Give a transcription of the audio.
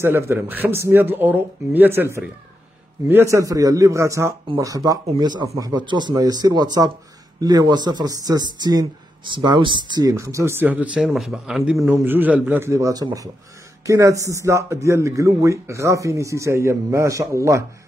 5000 درهم، 500 الاورو، 100,000 ريال. 100,000 ريال اللي بغاتها مرحبا و100,000 مرحبا. تواصل معايا sur واتساب اللي هو 066 67 65 91. مرحبا، عندي منهم جوج البنات اللي بغاتهم مرحبا. كاين هاد السلسلة ديال القلوي raffinité حتى هي ما شاء الله.